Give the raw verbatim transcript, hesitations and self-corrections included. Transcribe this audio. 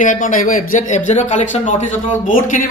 Five মানত আহিব F Z. F জেডৰ collection north ইষ্টত বহুতখিনি।